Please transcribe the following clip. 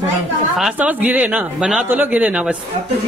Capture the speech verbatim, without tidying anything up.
आज तो बस गिरे ना, बना तो लो, गिरे ना बस।